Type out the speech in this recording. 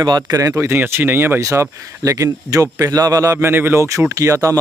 बात करें तो इतनी अच्छी नहीं है भाई साहब, लेकिन जो पहला वाला मैंने व्लॉग शूट किया था।